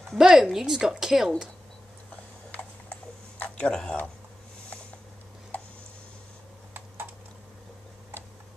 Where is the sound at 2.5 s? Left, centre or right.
Left.